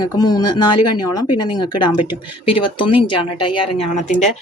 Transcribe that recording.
നിങ്ങൾക്ക് 3-4 കണ്ണിയോളം പിന്നെ നിങ്ങൾക്ക് ഇടാൻ പറ്റും. 21 ഇഞ്ചാണ് കേട്ടോ ഈ അരഞ്ഞാണത്തിന്റെ.